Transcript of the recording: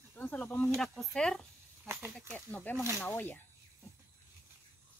Entonces los vamos a ir a cocer, así que nos vemos en la olla.